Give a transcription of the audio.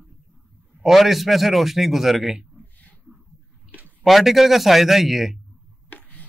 और इसमें से रोशनी गुजर गई। पार्टिकल का साइज है ये।